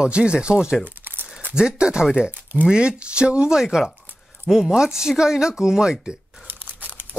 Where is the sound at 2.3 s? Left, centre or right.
Right.